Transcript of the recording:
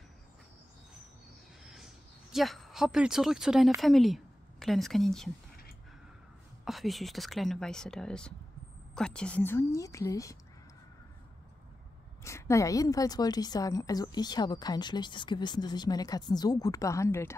Ja, hoppel zurück zu deiner Family, kleines Kaninchen. Ach, wie süß das kleine Weiße da ist. Gott, die sind so niedlich. Naja, jedenfalls wollte ich sagen, also ich habe kein schlechtes Gewissen, dass ich meine Katzen so gut behandelt